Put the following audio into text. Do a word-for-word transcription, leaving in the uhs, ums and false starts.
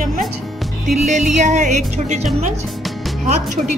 चम्मच, तिल ले लिया है एक छोटे चम्मच, हाफ छोटी।